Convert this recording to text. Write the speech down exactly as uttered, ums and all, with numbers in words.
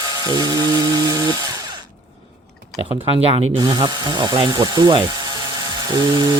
ปื๊ด แต่ค่อนข้างยากนิดนึงนะครับ ต้องออกแรงกดด้วย ปื๊